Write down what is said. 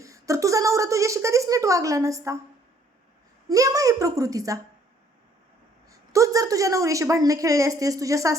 तर तुझा नवरा तुझ्याशी कधीच नीट वागला नसता. नियम आहे प्रकृतीचा. तूच जर तुझ्या नवऱ्याशी भांडणं खेळले असतेस, तुझ्या सास.